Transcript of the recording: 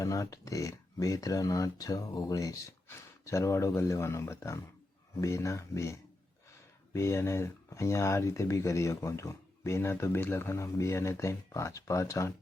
8 13, 2 3 8 6 19. સરવાળો કરી લેવાનો બધાનો. 2ના 2, 2 અને અહીંયા આ રીતે બી કરી શકો છો. 2ના તો 2 લખવાના, 2 અને 3 5, 5 8.